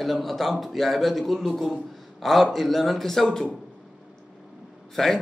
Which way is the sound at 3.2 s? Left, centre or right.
Centre.